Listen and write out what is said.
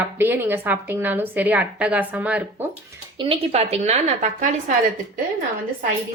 அப்படியே நீங்கள் சாப்பிட்டீங்கனாலும் சரி அட்டகாசமாக இருக்கும். இன்றைக்கி பார்த்தீங்கன்னா நான் தக்காளி சாதத்துக்கு நான் வந்து சைட்